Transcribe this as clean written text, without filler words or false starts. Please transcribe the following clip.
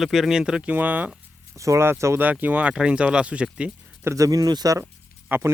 पेरणी यंत्र किंवा 16, 14 किंवा 18 इंचावाला असू शकते. तर जमीननुसार आपण.